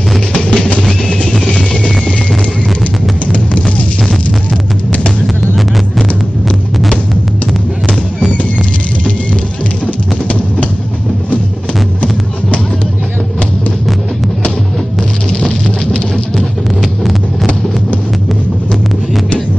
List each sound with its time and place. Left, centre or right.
0.3 s music: left
3.3 s music: left